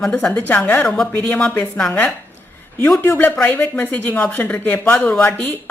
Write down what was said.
வந்து சந்திச்சாங்க. ரொம்ப பிரியமா பேசினாங்க. யூடியூப்ல private messaging option இருக்கு. எப்பாவது ஒரு வாட்டி.